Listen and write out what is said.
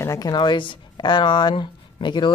And I can always add on, make it a